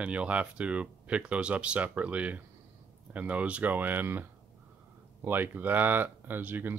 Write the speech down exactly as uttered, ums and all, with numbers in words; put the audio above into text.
And you'll have to pick those up separately, and those go in like that, as you can